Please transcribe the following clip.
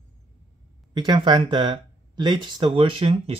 We can find the latest version is